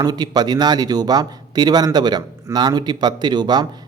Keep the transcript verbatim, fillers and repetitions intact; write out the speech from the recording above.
നാനൂറ്റി പതിനാല് രൂപ, തിരുവനന്തപുരം നാനൂറ്റി പത്ത് രൂപ.